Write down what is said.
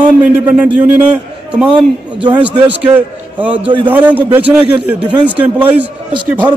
Independent union है, तमाम जो है इस देश के जो इदारों को बेचने के लिए डिफेंस के एम्प्लॉइज इसकी भारत।